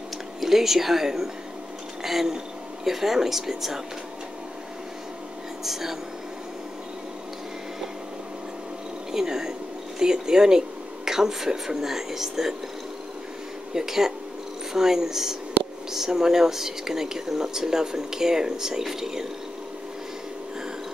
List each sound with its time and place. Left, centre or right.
0.4 s speech: centre
5.6 s speech: centre
9.1 s speech: centre
13.7 s speech: centre